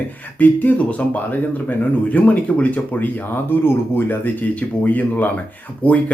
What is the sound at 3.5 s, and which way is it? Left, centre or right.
Speech, left.